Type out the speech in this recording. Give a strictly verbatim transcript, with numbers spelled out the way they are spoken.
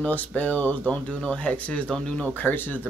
No spells, don't do no hexes, don't do no curses to